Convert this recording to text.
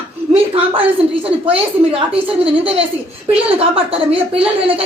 మీరు కాపాడాల్సిన టీచర్ని పోయేసి మీరు ఆ టీచర్ మీద నింద వేసి పిల్లల్ని కాపాడతారా? మీరు పిల్లలు వెనక.